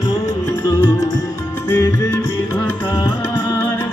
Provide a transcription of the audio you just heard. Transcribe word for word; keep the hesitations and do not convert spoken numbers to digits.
আনন্দ, এ যে বিধাতার।